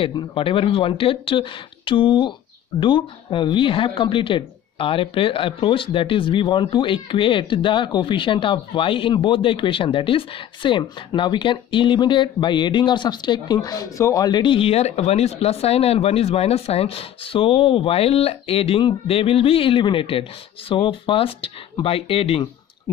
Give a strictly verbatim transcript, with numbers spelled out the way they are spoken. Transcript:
Whatever we wanted to, to do, uh, we have completed our approach, that is we want to equate the coefficient of y in both the equation, that is same. Now we can eliminate by adding or subtracting. So already here one is plus sign and one is minus sign, so while adding they will be eliminated. So first by adding.